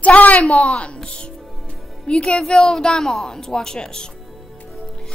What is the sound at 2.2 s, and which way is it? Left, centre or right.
Speech, centre.